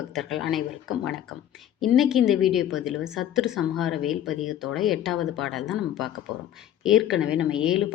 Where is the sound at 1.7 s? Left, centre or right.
Centre.